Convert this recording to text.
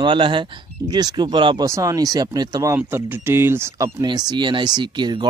वाला है, जिसके ऊपर आप आसानी से अपने तमाम तर डिटेल्स अपने CNIC के।